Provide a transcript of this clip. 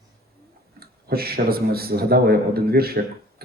Хочу ще раз ми згадали один вірш,